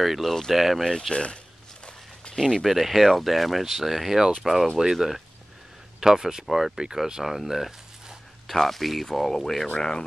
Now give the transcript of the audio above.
Very little damage, a teeny bit of hail damage. The hail's probably the toughest part because on the top eave all the way around.